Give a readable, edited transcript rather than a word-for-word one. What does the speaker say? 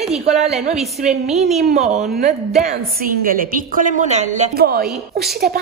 Edicola le nuovissime Mini Mon Dancing, le piccole monelle. Voi uscite.